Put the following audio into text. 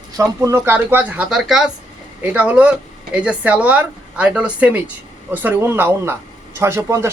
সম্পূর্ণ কারুকাজ, হাতার কাজ। এটা হলো এই যে সালোয়ার, আর এটা হলো সেমিজ, ও সরি ওন্না, ওন্না 650।